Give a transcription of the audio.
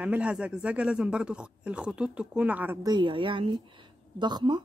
نعملها زجزجة لازم برضو الخطوط تكون عرضية يعني ضخمة.